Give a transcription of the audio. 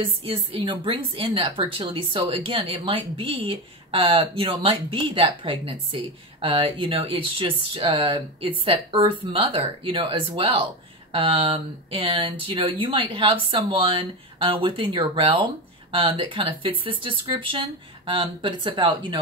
Is, you know, brings in that fertility. So again, it might be, you know, it might be that pregnancy. You know, it's just, it's that earth mother, you know, as well. And, you know, you might have someone within your realm that kind of fits this description. But it's about, you know,